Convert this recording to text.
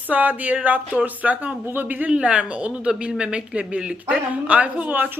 Diğeri Raptor Strike ama bulabilirler mi onu da bilmemekle birlikte. Aynen, bunlar da zor. Alfa Boğa.